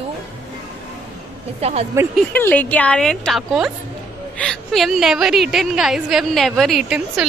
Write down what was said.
Mister husband लेके आ रहे हैं tacos. We have never eaten, guys. We have never eaten. So.